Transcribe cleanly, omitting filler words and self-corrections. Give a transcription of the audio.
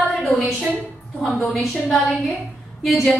है डोनेशन, तो हम डोनेशन डालेंगे। ये।